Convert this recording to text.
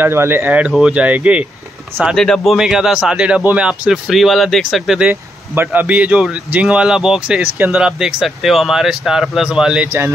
वाले ऐड हो जाएंगे। सादे डब्बों में क्या था, सादे डब्बों में आप सिर्फ फ्री वाला देख सकते थे, बट अभी ये जो जिंग वाला बॉक्स है इसके अंदर आप देख सकते हो हमारे स्टार प्लस वाले चैनल।